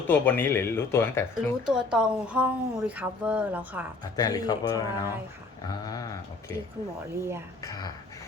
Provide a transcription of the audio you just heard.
ตัวบนนี้หรือรู้ตัวตั้งแต่ รู้ตัวตรงห้อง recover แล้วค่ะ แต่ recover ใช่ เนาะ ค่ะ โอเค ที่คุณหมอเรียก ค่ะ